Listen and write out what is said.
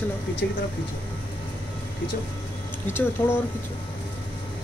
पीछे की तरफ खींचो, खींचो। खींचो, थोड़ा और खींचो।